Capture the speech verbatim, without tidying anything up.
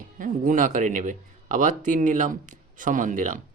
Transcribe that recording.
হ্যাঁ, গুণ আকারে নেবে। আবার তিন নিলাম, সমান দিলাম।